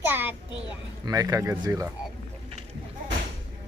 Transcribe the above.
Mecha Godzilla.